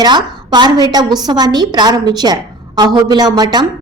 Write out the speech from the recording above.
పార్వేట ఉత్సవాన్ని ప్రారంభించారు. అహోబిల మఠం.